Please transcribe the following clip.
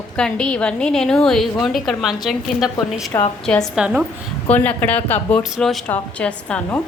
అండి. ఇవన్నీ నేను ఇదిగోండి ఇక్కడ మంచం కింద కొన్ని స్టాక్ చేస్తాను, కొన్ని అక్కడ కబోర్డ్స్లో స్టాక్ చేస్తాను.